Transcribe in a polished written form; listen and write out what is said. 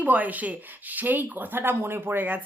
বয়সে, সেই কথাটা মনে পড়ে গেছে।